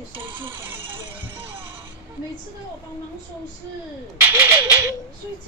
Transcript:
收拾房间，每次都有帮忙收拾，所以。